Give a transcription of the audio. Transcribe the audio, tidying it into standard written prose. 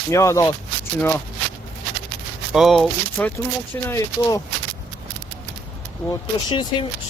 미안하다, 준우야. 우리 저희 tum목 채널에 또, 뭐, 또.